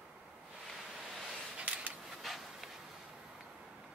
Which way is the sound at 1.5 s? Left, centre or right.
Centre.